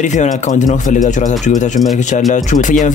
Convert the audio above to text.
Verify የሆነ account ነው። ከፈለጋችሁ ራሳችሁ ገብታችሁ መመልከት ትችላላችሁ። ክፍያ።